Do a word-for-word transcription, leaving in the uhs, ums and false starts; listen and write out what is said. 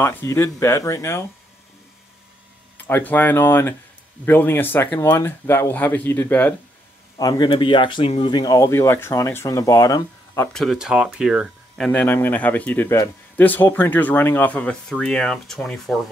Not heated bed right now. I plan on building a second one that will have a heated bed. I'm gonna be actually moving all the electronics from the bottom up to the top here, and then I'm gonna have a heated bed. This whole printer is running off of a three amp twenty-four